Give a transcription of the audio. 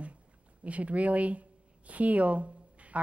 We should really heal.